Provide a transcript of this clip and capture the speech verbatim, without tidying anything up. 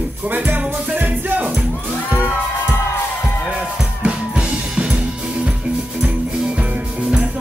Come andiamo, Monterenzio? Yes.